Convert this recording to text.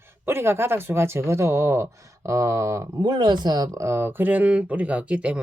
뿌리가 가닥수가 적어도 물러서 그런 뿌리가 없기 때문에.